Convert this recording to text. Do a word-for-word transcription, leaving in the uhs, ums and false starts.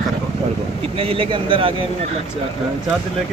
खरगोन। कितने जिले के अंदर आ गए अभी मतलब? चार जिले के।